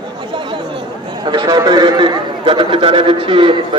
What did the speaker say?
আমি সহকারী রেফারি জানিয়ে দিচ্ছি।